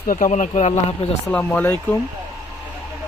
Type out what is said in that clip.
কামনা করে আল্লাহ হাফেজ, আসসালামু আলাইকুম।